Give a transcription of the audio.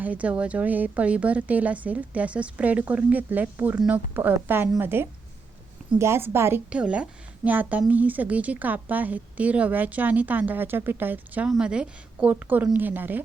आहे जवळजवळ हे पळीभर तेल असेल, ते असं स्प्रेड करून घेतलं आहे पूर्ण पॅनमध्ये. गॅस बारीक ठेवला आणि आता मी ही सगळी जी कापं आहेत ती रव्याच्या आणि तांदळाच्या पिठाच्या मध्ये कोट करून घेणार आहे.